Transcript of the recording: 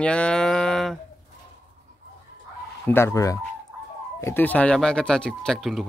Ya, bentar bro, itu sayapnya kita cek dulu.